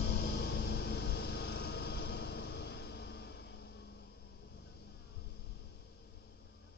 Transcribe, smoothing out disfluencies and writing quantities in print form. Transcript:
(no speech)